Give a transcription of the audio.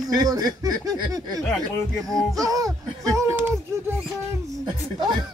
Engaxoleki phofu. Sawulala sichitha senzi.